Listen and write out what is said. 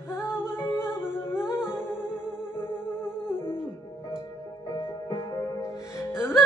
Power of love.